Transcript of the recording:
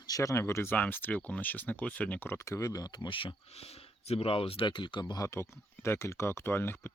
Червня вирізаємо стрілку на чеснику. Сьогодні коротке відео, тому що зібралось декілька актуальних питань.